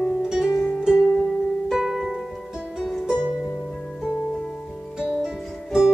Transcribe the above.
(no speech)